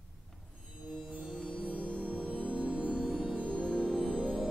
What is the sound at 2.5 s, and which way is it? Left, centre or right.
Music, right.